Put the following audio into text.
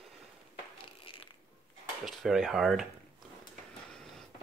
Just very hard.